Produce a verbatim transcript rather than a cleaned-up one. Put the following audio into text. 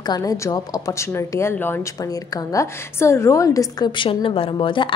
Job ஆப்பர்ச்சுனிட்டியை launch பண்ணியிருக்காங்க. So role டிஸ்கிரிப்ஷன்னு வரும்போது.